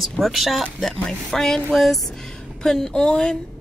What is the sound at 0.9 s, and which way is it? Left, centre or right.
Speech, centre.